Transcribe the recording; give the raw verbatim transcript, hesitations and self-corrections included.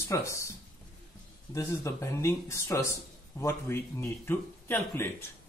Stress. This is the bending stress what we need to calculate.